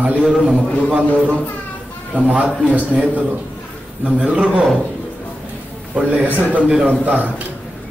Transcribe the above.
ಅಳಿಯರು, ನಮ್ಮ ಕುಲಬಾಂಧವರು, ನಮ್ಮ ಆತ್ಮೀಯ ಸ್ನೇಹಿತರು, ನಮ್ಮೆಲ್ರಿಗೂ ಒಳ್ಳೆಯ ಹೆಸರು ತಂದಿರುವಂಥ.